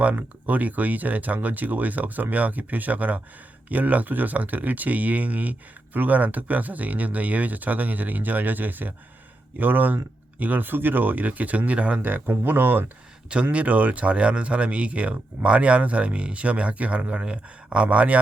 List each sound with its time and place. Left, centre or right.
0.0 s speech: right
11.9 s speech: right
13.3 s speech: right